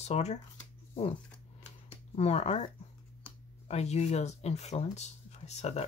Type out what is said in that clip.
Soldier. Ooh. More art. Ayuya's Influence, if I said that